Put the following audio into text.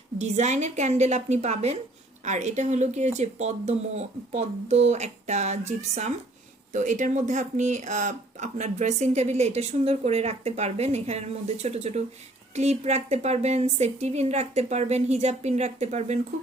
ডিজাইনের ক্যান্ডেল আপনি পাবেন। আর এটা হলো কি হচ্ছে পদ্ম একটা জিপসাম। তো এটার মধ্যে আপনি আপনার ড্রেসিং টেবিলে এটা সুন্দর করে রাখতে পারবেন। এখানের মধ্যে ছোট ছোট ক্লিপ রাখতে পারবেন, সেফটি পিন রাখতে পারবেন, হিজাব পিন রাখতে পারবেন। খুব